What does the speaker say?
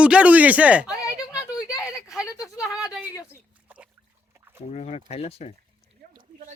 দুইটা ঢুকে গেছে। আরে এইটুকু না দুইটা, এটা খাইলে তো শুধু হামা দেখে গেছি। ওখানে খাইল আছে।